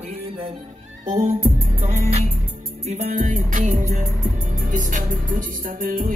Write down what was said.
Baby. Ooh, come with me, leave all of your things, yeah. We can stop at Gucci, stop at Louis.